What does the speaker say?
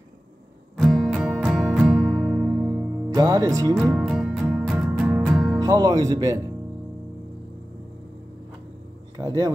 God is human? How long has it been? God damn.